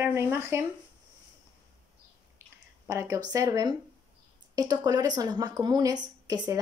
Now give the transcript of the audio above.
Una imagen para que observen. Estos colores son los más comunes que se